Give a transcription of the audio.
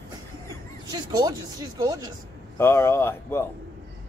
She's gorgeous. She's gorgeous. All right. Well,